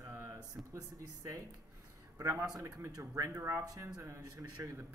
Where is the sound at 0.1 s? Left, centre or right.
Right.